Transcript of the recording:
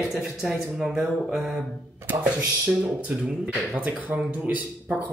Echt even tijd om dan wel After Sun op te doen. Wat ik gewoon doe is, ik pak